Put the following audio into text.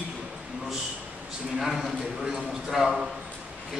En los seminarios anteriores ha mostrado que